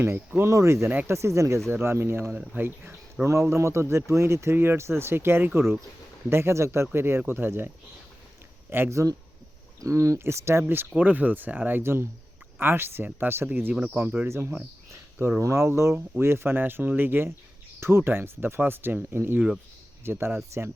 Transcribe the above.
নাই কোনো রিজন। একটা সিজন গেছে লামিন ইয়ামালের। ভাই, রোনালদোর মতো যে 23 ইয়ার্স সে ক্যারি করুক, দেখা যাক তার ক্যারিয়ার কোথায় যায়। একজন এস্টাবলিশ করে ফেলছে আর একজন আসছে, তার সাথে কি জীবনে কম্প্যারিজন হয়? তো Ronaldo UEFA national লিগে two times the first team in Europe যে তারা চ্যাম্পিয়ন।